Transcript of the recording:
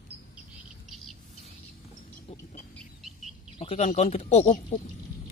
Oke kawan-kawan, kita oh.